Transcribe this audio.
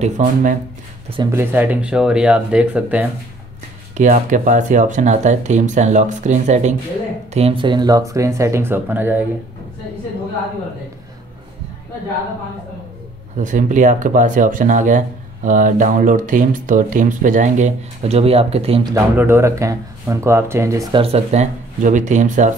Phone में। तो simply setting show हो रही है, आप देख सकते हैं कि आपके पास ये ऑप्शन आता है themes and lock screen setting, themes in lock screen settings open हो जाएगी। तो सिंपली आपके पास ये ऑप्शन आ गया है डाउनलोड थीम्स। तो थीम्स पे जाएंगे और जो भी आपके थीम्स डाउनलोड हो रखे हैं उनको आप चेंजेस कर सकते हैं। जो भी थीम्स आप।